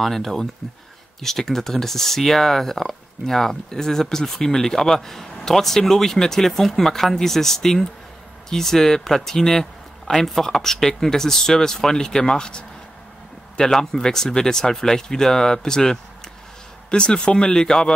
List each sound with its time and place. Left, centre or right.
0.0 s speech: centre